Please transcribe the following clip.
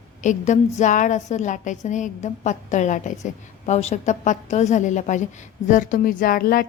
एकदम जाड असं लाटायचं नाही, एकदम पातळ लाटायचं आहे. पाहू शकता पातळ झालेलं पाहिजे. जर तुम्ही जाड लाट.